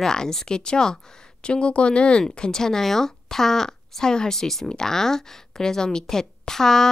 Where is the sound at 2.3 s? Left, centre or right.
Centre.